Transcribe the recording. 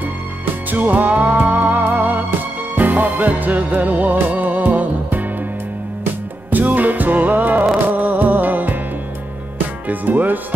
Two hearts are better than one. Too little love is worse.